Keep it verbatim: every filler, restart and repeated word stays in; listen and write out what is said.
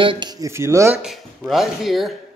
If you look right here,